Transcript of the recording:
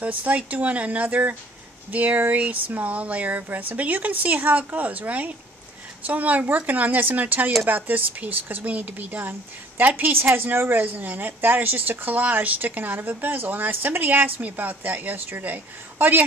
So it's like doing another very small layer of resin. But you can see how it goes, right? So while I'm working on this, I'm going to tell you about this piece because we need to be done. That piece has no resin in it. That is just a collage sticking out of a bezel. And somebody asked me about that yesterday. Oh, do you